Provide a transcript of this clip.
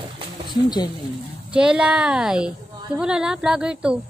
Sino Jelay? Jelay. Di mo lala, vlogger to.